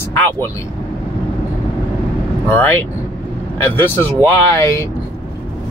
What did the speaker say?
Outwardly. All right? And this is why